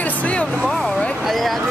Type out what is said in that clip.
Gonna see him tomorrow, right? Yeah.